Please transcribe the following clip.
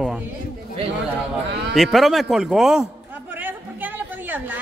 Y pero me colgó. Ah, por eso, ¿por qué no le podía hablar?